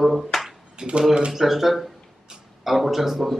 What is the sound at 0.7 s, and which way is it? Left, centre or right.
Speech, right.